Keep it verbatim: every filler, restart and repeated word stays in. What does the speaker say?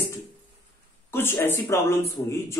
कुछ ऐसी प्रॉब्लम्स होंगी जो।